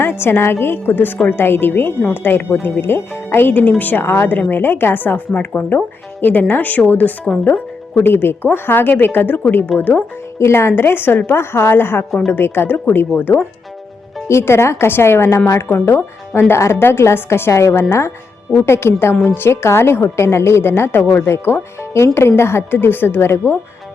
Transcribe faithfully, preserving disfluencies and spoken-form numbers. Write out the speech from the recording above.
ಚೆನ್ನಾಗಿ ಕುದಿಸ್ಕೊಳ್ತಾ ಇದ್ದೀವಿ, ನೋಡ್ತಾ ಇರ್ಬೋದು ನೀವಿಲ್ಲಿ. ಐದು ನಿಮಿಷ ಆದ್ರ ಮೇಲೆ ಗ್ಯಾಸ್ ಆಫ್ ಮಾಡಿಕೊಂಡು ಇದನ್ನು ಶೋಧಿಸ್ಕೊಂಡು ಕುಡಿಬೇಕು. ಹಾಗೆ ಬೇಕಾದರೂ ಕುಡಿಬೋದು, ಇಲ್ಲ ಅಂದರೆ ಸ್ವಲ್ಪ ಹಾಲು ಹಾಕ್ಕೊಂಡು ಬೇಕಾದರೂ ಕುಡಿಬೋದು. ಈ ಥರ ಕಷಾಯವನ್ನು ಮಾಡಿಕೊಂಡು ಒಂದು ಅರ್ಧ ಗ್ಲಾಸ್ ಕಷಾಯವನ್ನು ಊಟಕ್ಕಿಂತ ಮುಂಚೆ ಖಾಲಿ ಹೊಟ್ಟೆನಲ್ಲಿ ಇದನ್ನು ತಗೊಳ್ಬೇಕು. ಎಂಟರಿಂದ ಹತ್ತು ದಿವಸದವರೆಗೂ.